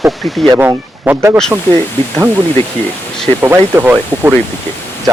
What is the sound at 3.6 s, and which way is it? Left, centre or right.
Speech, centre.